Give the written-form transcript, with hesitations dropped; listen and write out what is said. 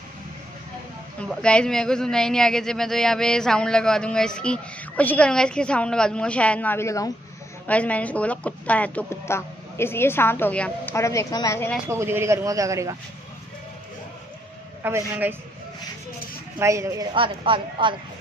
Guys मेरे को सुना ही नहीं आगे से, मैं तो यहाँ पे साउंड लगा दूंगा इसकी, कोशिश करूँगा इसकी साउंड लगा दूंगा, शायद ना भी लगाऊं। गाइस मैंने इसको बोला कुत्ता है तो कुत्ता, इसलिए शांत हो गया। और अब देखना मैं ऐसे ना इसको गुदी गुदी करूँगा, क्या करेगा। अब देखना गाइस, गाइस ये देखो, आ देखो, आ देखो, आ देखो।